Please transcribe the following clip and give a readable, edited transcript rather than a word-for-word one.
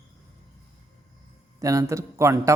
त्यानंतर क्वांटा.